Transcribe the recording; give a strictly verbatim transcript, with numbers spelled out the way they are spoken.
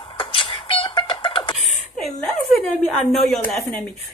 They laughing at me. I know you're laughing at me.